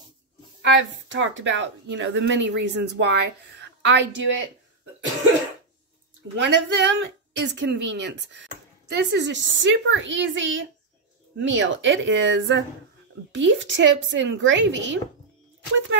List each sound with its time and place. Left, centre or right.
0.6 s speech: right
6.3 s speech: right